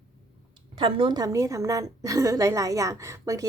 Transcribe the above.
ทำนู่นทำนี่ทำนั่น หลาย ๆ อย่างบางที